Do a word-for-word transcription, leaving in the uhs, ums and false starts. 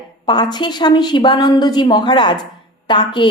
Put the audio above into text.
পাছে স্বামী শিবানন্দজি মহারাজ তাকে।